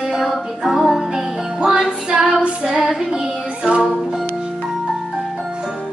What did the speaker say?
Be lonely. Once I was 7 years old.